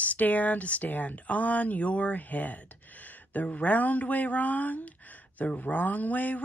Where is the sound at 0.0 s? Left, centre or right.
Left.